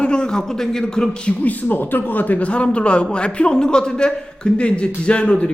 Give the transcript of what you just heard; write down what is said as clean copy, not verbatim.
종일 갖고 다니는 그런 기구 있으면 어떨 것 같아. 그러니까 사람들로 알고 아, 필요 없는 것 같은데 근데 이제 디자이너들이.